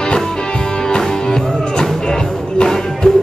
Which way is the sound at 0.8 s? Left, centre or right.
Left.